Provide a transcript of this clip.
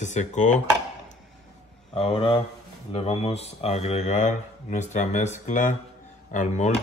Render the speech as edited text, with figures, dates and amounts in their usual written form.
Se secó. Ahora le vamos a agregar nuestra mezcla al molde.